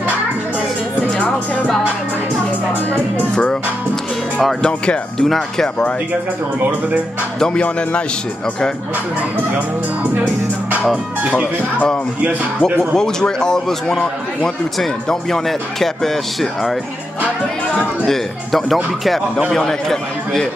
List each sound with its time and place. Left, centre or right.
4.6 s a man's voice: centre
7.3 s a man's voice: centre
10.8 s speech: centre
12.9 s a man's voice: centre
18.0 s a man's voice: centre